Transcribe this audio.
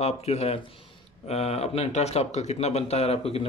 आप जो है अपना इंटरेस्ट आपका कितना बनता है और आपको कितने।